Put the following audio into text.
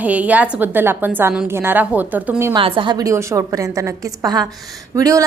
आहे याचबद्दल आपण जाणून घेणार आहोत. तर तुम्ही माझा हा व्हिडिओ शेवटपर्यंत नक्कीच पहा. व्हिडिओला.